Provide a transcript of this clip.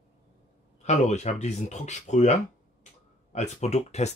Hallo, ich habe diesen Drucksprüher als Produkttest.